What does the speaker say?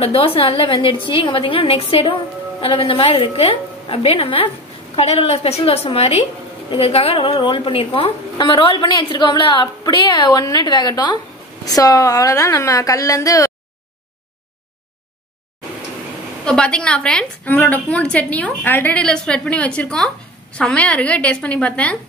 தோசை நல்லா வெந்துடுச்சு. இங்கே பார்த்தீங்கன்னா நெக்ஸ்ட் சைடும் நல்லா வெந்த மாதிரி இருக்கு. அப்படியே நம்ம கடையில் உள்ள ஸ்பெஷல் தோசை மாதிரி இதுக்காக ரோல் பண்ணியிருக்கோம். நம்ம ரோல் பண்ணி வச்சிருக்கோம்ல, அப்படியே 1 மினிட் வேகட்டும். ஸோ அவ்வளோதான். நம்ம கல்லேருந்து இப்போ பார்த்தீங்கன்னா ஃப்ரெண்ட்ஸ், நம்மளோட பூண்டு சட்னியும் ஆல்ரெடி இதில் ஸ்ப்ரெட் பண்ணி வச்சிருக்கோம். செம்மையாக இருக்குது, டேஸ்ட் பண்ணி பார்த்தேன்.